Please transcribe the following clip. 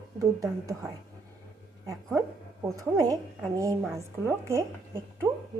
দুর্দান্ত হয়। এখন প্রথমে আমি এই মাছগুলোকে একটু